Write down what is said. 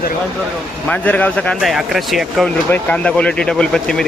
मांजरगावचा कांदा आहे, 1151 रुपये. कांदा क्वालिटी डबल पत्तीमध्ये.